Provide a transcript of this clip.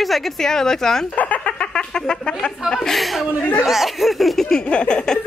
So I could see how it looks on. How about you try one of these?